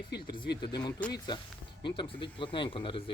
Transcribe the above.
Фільтр звідти демонтується, він там сидить плотненько на резині.